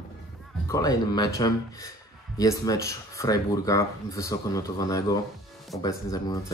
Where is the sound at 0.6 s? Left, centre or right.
Centre.